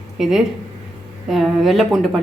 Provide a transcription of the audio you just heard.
இது வெள்ளைப்பூண்டு பல்.